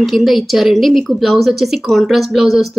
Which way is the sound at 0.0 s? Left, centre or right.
Centre.